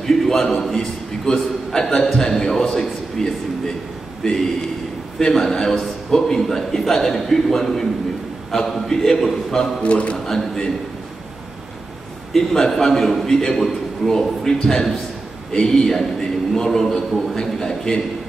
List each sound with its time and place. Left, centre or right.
0.0 s a sound: centre
0.6 s a man's voice: centre
9.8 s speech: left
10.1 s a man's voice: centre
12.4 s a man's voice: centre